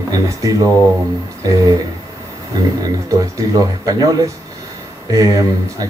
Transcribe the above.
En estilo, en estos estilos españoles.